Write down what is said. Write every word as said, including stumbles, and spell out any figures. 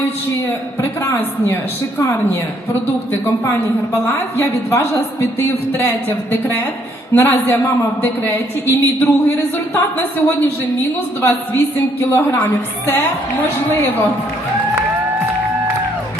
Маючи прекрасні, шикарні продукти компанії Herbalife, я відважилась піти втретє в декрет. Наразі я мама в декреті, і мій другий результат на сьогодні вже мінус двадцять вісім кілограмів. Все можливо.